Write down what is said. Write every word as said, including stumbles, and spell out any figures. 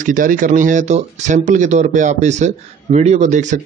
की तैयारी करनी है तो सैंपल के तौर पे आप इस वीडियो को देख सकते।